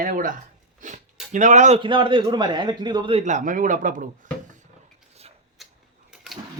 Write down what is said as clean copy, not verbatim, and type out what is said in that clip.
ఆయన కూడా కింద పడదు, కింద పడితే చూడు మరి ఆయన కిందికి దొబ్బుతుంది ఇట్లా. మమ్మీ కూడా అప్పుడప్పుడు.